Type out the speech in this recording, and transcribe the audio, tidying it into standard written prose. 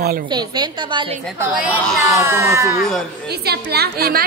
60 valen. 60 valen. Ah, cómo ha subido Y se aplasta. Y más.